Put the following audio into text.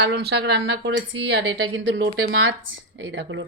পালং শাক রান্না করেছি, আর এটা কিন্তু লোটে মাছ। এই দেখো।